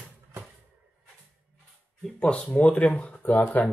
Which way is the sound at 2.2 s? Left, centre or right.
Left.